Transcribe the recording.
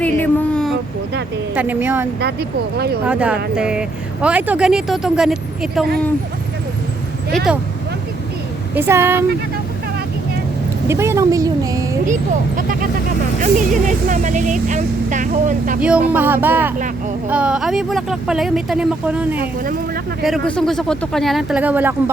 Sarili mong Opo, dati. Tanim yon. Dati po, ngayon. Ah, wala dati. Oh, ito ganito, itong ganito, itong Na. Yan, ito. 150. Isang, Kataka daw kung tawagin yan. Di ba yan ang millionaire? Hindi po, katakataka, ma'am. Ang millionaires, ma'am, maliliit ang dahon. Tapos Yung mabango ang mahaba. bulaklak, oho. May bulaklak pala yun. May tanim ako noon eh. Opo, namumulaklak yan, ma'am. Pero gustong gusto ko to, kanya lang talaga wala akong.